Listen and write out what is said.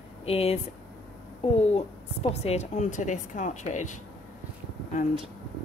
Is all spotted onto this cartridge, and